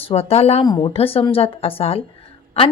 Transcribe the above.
स्वतःला मोठं समजत असाल.